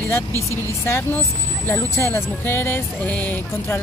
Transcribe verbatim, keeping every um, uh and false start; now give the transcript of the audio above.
Visibilizarnos la lucha de las mujeres eh, contra